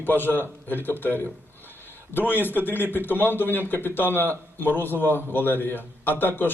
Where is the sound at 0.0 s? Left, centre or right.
Left.